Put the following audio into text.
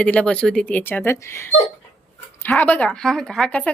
तिला बसू देते याच्यातच. हा बघा, हा हा कसा.